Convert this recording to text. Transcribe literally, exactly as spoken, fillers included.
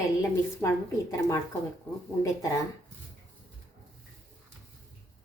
ಎಲ್ಲ ಮಿಕ್ಸ್ ಮಾಡಿಬಿಟ್ಟು ಈ ಥರ ಮಾಡ್ಕೋಬೇಕು ಉಂಡೆ ಥರ.